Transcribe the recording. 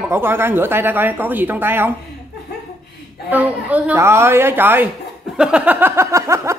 Cổ coi coi, ngửa tay ra coi có cái gì trong tay không? Trời ơi trời.